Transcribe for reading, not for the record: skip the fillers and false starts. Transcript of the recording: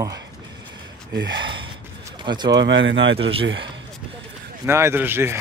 I eto, ovo je meni najdraži.